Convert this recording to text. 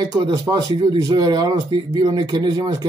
Neko da spasi ljudi iz ove realnosti, bilo neke nezemaljske.